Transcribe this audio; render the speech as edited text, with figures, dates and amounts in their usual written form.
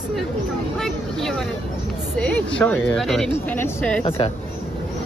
Like you want to see? Sure, yeah. But I didn't finish it. Okay.